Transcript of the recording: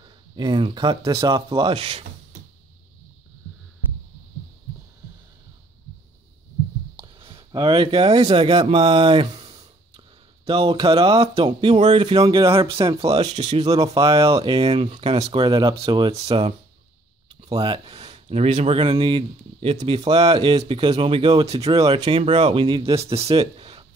And cut this off flush. Alright guys, I got my dowel cut off. Don't be worried if you don't get 100% flush. Just use a little file and kind of square that up so it's flat. And the reason we're going to need it to be flat is because when we go to drill our chamber out, we need this to sit